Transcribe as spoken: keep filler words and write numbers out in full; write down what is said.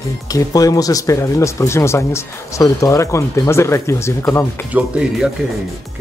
¿Qué podemos esperar en los próximos años, sobre todo ahora con temas de reactivación económica? Yo te diría que,